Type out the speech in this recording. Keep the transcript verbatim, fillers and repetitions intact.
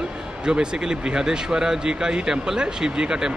जो बेसिकली बृहदेश्वरा जी का ही टेम्पल है, शिव जी का टेम्पल।